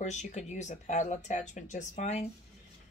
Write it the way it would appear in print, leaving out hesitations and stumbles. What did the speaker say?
Course, you could use a paddle attachment just fine.